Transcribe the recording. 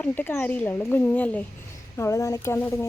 പറഞ്ഞിട്ട് കാര്യമില്ല, അവൾ കുഞ്ഞല്ലേ, അവൾ നനയ്ക്കാൻ തുടങ്ങി.